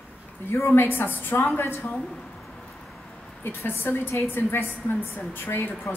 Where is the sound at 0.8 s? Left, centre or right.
Left.